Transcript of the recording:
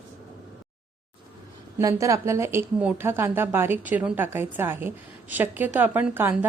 नंतर आपल्याला एक मोठा कांदा बारीक चिरून टाकायचा आहे. शक्यतो आपण कांदा.